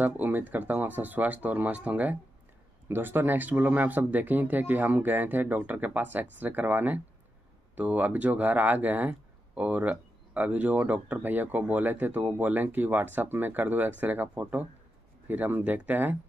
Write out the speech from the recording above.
सब उम्मीद करता हूँ आप सब स्वस्थ और मस्त होंगे। दोस्तों नेक्स्ट ब्लॉग में आप सब देखे ही थे कि हम गए थे डॉक्टर के पास एक्सरे करवाने। तो अभी जो घर आ गए हैं और अभी जो डॉक्टर भैया को बोले थे तो वो बोले कि व्हाट्सअप में कर दो एक्सरे का फ़ोटो, फिर हम देखते हैं।